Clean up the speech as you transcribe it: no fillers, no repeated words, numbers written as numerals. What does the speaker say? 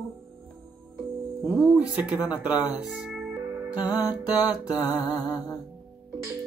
Uy, se quedan atrás. Ta, ta, ta.